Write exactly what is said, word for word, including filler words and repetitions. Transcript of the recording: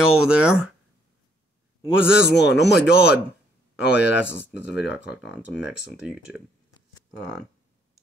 Over there. What's this one? Oh my god. Oh yeah, that's, that's the video I clicked on. It's a mix of the YouTube. Hold on.